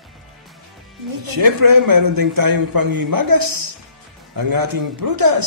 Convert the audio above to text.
Siyempre, mayroon din tayong panghimagas, ang ating prutas.